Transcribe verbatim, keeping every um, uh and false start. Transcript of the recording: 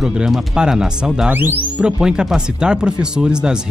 Programa Paraná Saudável propõe capacitar professores das